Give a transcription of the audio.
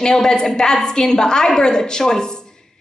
Nail beds, and bad skin, but I bear the choice.